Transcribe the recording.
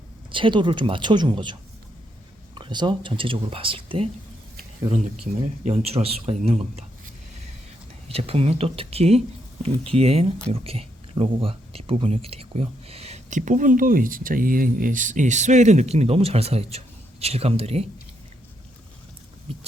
채도를 좀 맞춰준 거죠. 그래서 전체적으로 봤을 때 이런 느낌을 연출할 수가 있는 겁니다. 이 제품이 또 특히 뒤에 이렇게 로고가 뒷부분 이렇게 돼 있고요. 뒷부분도 진짜 이 스웨이드 느낌이 너무 잘 살아있죠. 질감들이.